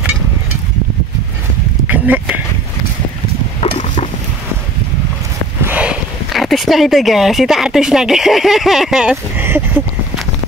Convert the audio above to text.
Kena. Artisnya itu guys, itu artisnya guys.